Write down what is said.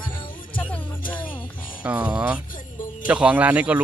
ชอบเพลงลูกทุ่งค่ะ อ๋อ เจ้าของร้านนี่ก็